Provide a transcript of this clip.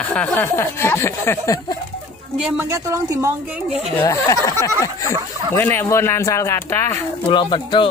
Nggih, mengke tolong dimongke nggih. Mungkin nek pun angsal kathah kula petuk.